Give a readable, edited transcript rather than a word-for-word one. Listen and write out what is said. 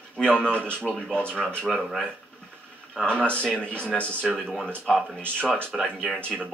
We all know this world revolves around Toretto, right? I'm not saying that he's necessarily the one that's popping these trucks, but I can guarantee the